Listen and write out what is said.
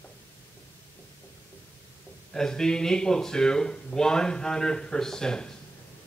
as being equal to 100%.